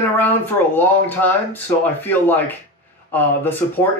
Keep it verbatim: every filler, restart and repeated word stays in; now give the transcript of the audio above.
Been around for a long time, so I feel like uh, the support